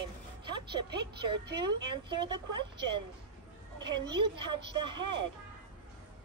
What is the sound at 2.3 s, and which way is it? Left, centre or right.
Speech, right.